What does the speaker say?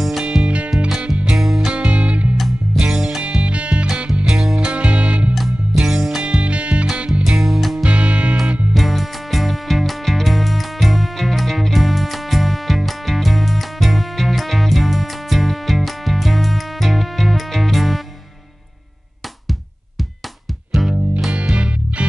(no speech)